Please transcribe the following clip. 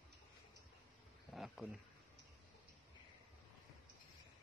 អរគុណ។